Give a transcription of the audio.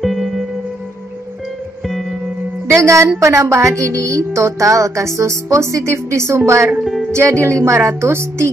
Dengan penambahan ini, total kasus positif di Sumbar jadi 531.